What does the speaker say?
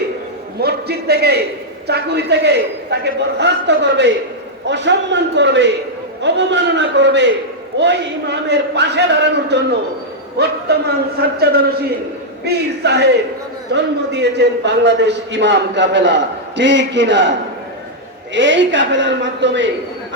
মসজিদ থেকে, চাকুরি থেকে তাকে বরখাস্ত করবে, অসম্মান করবে, অবমাননা করবে, ওই ইমামের পাশে দাঁড়ানোর জন্য বর্তমান সাজ্জাদানশীন পীর সাহেব জন্ম দিয়েছেন বাংলাদেশ ইমাম কাফেলা, ঠিক কিনা? এই কাফেলার মাধ্যমে।